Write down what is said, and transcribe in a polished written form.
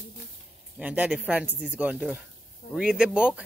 And Daddy Francis is going to read the book.